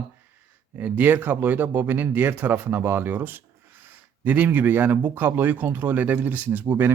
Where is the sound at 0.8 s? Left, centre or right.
Right.